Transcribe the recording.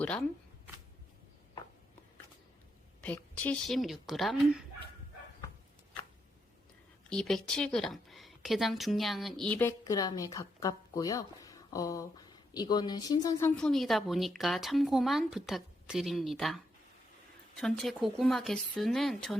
176g, 207g. 개당 중량은 200g에 가깝고요. 이거는 신선 상품이다 보니까 참고만 부탁드립니다. 전체 고구마 개수는